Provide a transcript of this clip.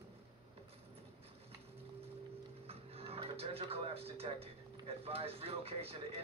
Potential collapse detected. Advise relocation to